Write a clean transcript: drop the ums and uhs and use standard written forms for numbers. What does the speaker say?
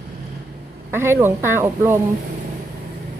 ไปให้หลวงตาอบรม